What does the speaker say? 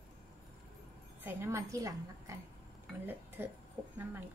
ใส่น้ำมันที่หลังละกัน มันเลอะเทอะคลุกน้ำมัน